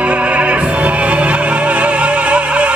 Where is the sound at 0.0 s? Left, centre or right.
Right.